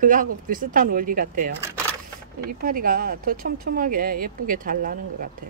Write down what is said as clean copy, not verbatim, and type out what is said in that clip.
그거하고 비슷한 원리 같아요. 이파리가 더 촘촘하게 예쁘게 잘 나는 것 같아요.